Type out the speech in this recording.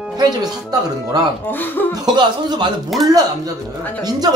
편의점에서 샀다 그러는 거랑 너가 손수 만든 몰라 남자들은. 아니요. 인정.